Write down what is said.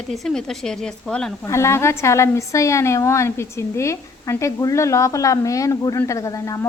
తీసి మీతో షేర్ చేసుకోవాలనుకుంటున్నాను. అలాగా చాలా మిస్ అయ్యానేమో అనిపించింది. అంటే గుళ్ళో లోపల మెయిన్ గుడి ఉంటుంది కదండి, అమ్మ.